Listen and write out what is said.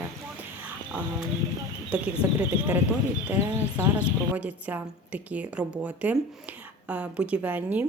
Таких закритих територій, де зараз проводяться такі роботи будівельні.